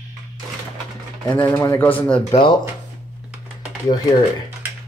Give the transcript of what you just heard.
And then when it goes in the belt, you'll hear it.